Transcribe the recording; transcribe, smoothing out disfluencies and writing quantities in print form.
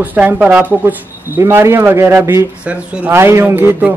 उस टाइम पर आपको कुछ बीमारियां वगैरह भी सर आई होंगी तो?